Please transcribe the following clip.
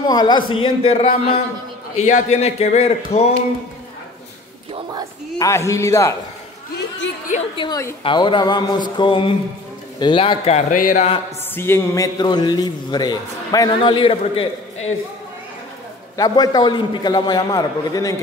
Vamos a la siguiente rama y ya tiene que ver con agilidad. Ahora vamos con la carrera 100 metros libre. Bueno, no libre porque es la vuelta olímpica la vamos a llamar, porque tienen que